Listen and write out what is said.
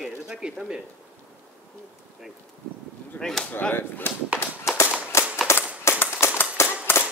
¿Qué? ¿Es aquí también? Venga. Non sei como está esto.